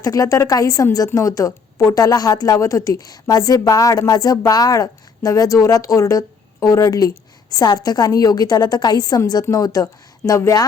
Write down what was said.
सार्थकला तर काही समजत नव्हतं. पोटाला हात लावत होती. माझे बाळ, माझं बाळ, नव्या जोरात ओरडली. सार्थक आणि योगिताला तर काहीच समजत नव्हतं. नव्या.